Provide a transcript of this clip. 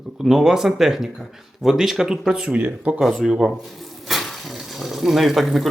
Нова сантехніка. Водичка тут працює, показую вам. Ну, нею так і не.